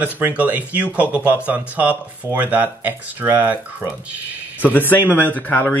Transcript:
Sprinkle a few Coco Pops on top for that extra crunch. So the same amount of calories